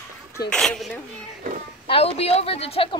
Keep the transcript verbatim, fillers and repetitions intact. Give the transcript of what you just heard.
Can't tell them. I will be over to check on.